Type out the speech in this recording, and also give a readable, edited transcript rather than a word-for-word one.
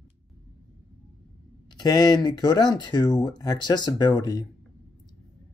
Then go down to accessibility.